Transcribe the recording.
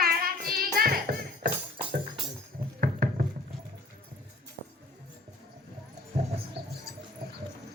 काळाची गरज.